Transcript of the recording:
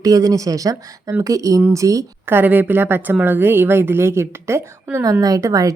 ിയതിന് ശേഷം നമുക്ക് ഇഞ്ചി, കറിവേപ്പില, പച്ചമുളക് ഇവ ഇതിലേക്ക് ഇട്ടിട്ട് ഒന്ന് നന്നായിട്ട്.